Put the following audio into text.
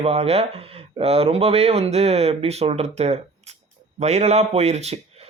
ரொம்பவே வந்து எப்படி சொல்கிறது, வைரலாக போயிருச்சு.